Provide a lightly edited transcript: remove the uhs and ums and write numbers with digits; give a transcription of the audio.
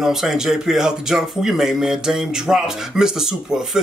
Know what I'm saying? JP, Healthy Junk Food, your main man, Dame Drops, Mr. Super Official.